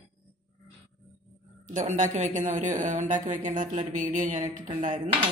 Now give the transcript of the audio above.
ഇത് ഉണ്ടാക്കി വെക്കേണ്ടതായിട്ടുള്ളൊരു വീഡിയോ ഞാൻ ഇട്ടിട്ടുണ്ടായിരുന്നു.